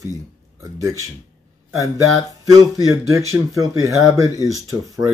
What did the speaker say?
Addiction. And that filthy addiction, filthy habit is to